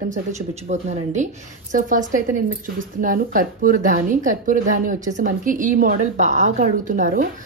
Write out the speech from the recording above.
Items అయితే చూపించబోతున్నానండి. So first అయితే నేను మీకు చూపిస్తున్నాను కర్పూర ధాని. కర్పూర ధాని వచ్చేసి మనకి ఈ మోడల్ బాగా అడుగుతున్నారు.